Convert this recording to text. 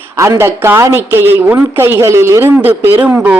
அந்த காணிக்கையை உன் கைகளில் இருந்து பெறும்போது.